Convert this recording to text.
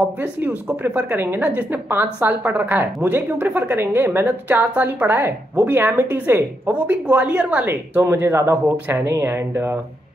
Obviously उसको prefer करेंगे ना जिसने 5 साल पढ़ रखा है। मुझे क्यों प्रेफर करेंगे, मैंने तो 4 साल ही पढ़ा है, वो भी एमिटी से और वो भी ग्वालियर वाले। तो मुझे ज्यादा होप्स है नहीं एंड।